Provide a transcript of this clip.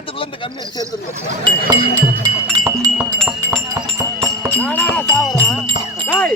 இந்த கம்யூனிட்டி சேர்த்துருங்க. நானா சாவறேன். டேய்.